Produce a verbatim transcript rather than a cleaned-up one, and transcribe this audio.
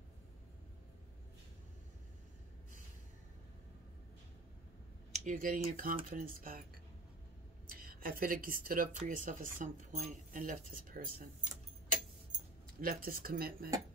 You're getting your confidence back. I feel like you stood up for yourself at some point and left this person. Left this commitment.